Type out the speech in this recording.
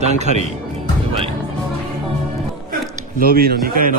ダンカリーうまい。ロビーの2階の。